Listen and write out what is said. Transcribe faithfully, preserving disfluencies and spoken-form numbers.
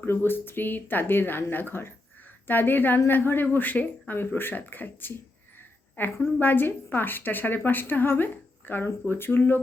প্রভু স্ত্রী তাদের রান্নাঘর, তাদের রান্নাঘরে বসে আমি প্রসাদ খাচ্ছি। এখন বাজে পাঁচটা, সাড়ে পাঁচটা হবে, কারণ প্রচুর লোক।